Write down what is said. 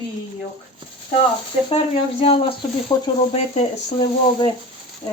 Копійок. Так, тепер я взяла собі, хочу робити сливове.